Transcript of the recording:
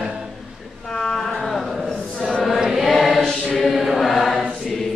Yeshuati.